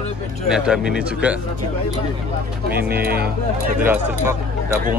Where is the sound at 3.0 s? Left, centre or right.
Right.